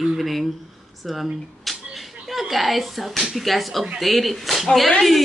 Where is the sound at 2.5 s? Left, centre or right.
Centre.